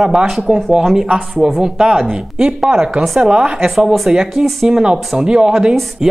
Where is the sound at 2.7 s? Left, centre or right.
Right.